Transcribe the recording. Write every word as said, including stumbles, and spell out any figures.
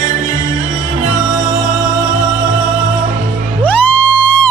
(no speech)